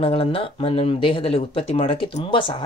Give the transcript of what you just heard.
ನಮ್ಮ ದೇಹದಲ್ಲಿ ಉತ್ಪತ್ತಿ ಮಾಡೋಕ್ಕೆ ತುಂಬ ಸಹಾಯ.